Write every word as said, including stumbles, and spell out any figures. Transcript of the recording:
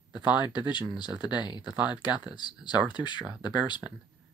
The five divisions of the day, the five Gathas, Zarathustra, the Bearsman.